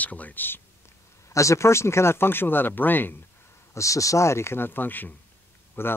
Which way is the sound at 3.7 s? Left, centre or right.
Left.